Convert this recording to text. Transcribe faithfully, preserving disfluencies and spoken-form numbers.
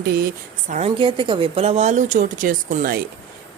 సాంకేతిక విప్లవాలు చోటు చేసుకున్నాయి.